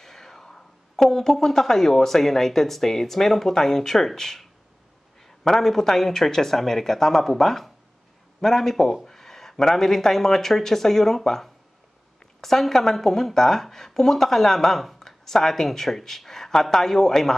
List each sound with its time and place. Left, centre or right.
0.0 s speech: centre